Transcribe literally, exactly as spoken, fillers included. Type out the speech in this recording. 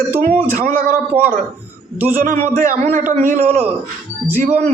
তুমুল ঝামেলা করার পর দুজনের মধ্যে এমন একটা মিল হলো, জীবন।